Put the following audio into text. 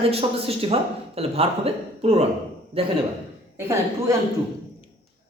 শব্দ সৃষ্টি হয়, তাহলে ভার্ব হবে প্লুরাল। দেখেন এবার এখানে two and two.